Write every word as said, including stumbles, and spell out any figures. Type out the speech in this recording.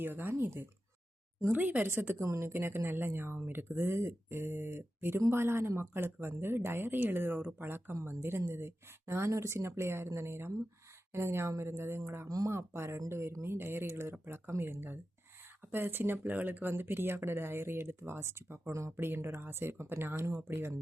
தான் இது. நிறைய வருஷத்துக்கு முன்னுக்கு எனக்கு நல்ல ஞாபகம் இருக்குது. பெரும்பாலான மக்களுக்கு வந்து டயரி எழுதுகிற ஒரு பழக்கம் வந்து இருந்தது. நான் ஒரு சின்ன பிள்ளையாக இருந்த நேரம் எனக்கு ஞாபகம் இருந்தது, எங்களோட அம்மா அப்பா ரெண்டு பேருமே டயரி எழுதுகிற பழக்கம் இருந்தது. அப்போ சின்ன பிள்ளைகளுக்கு வந்து பெரியாக்களோட டயரி எடுத்து வாசித்து பார்க்கணும் அப்படின்ற ஒரு ஆசை இருக்கும். அப்போ நானும் அப்படி வந்து.